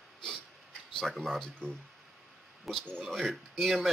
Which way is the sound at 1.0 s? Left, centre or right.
Centre.